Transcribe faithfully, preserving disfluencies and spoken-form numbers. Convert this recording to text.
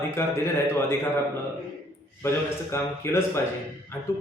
अधिकार दिलेला आहे, तो अधिकार आपलं बजावण्याचं काम केलंच पाहिजे आणि तो.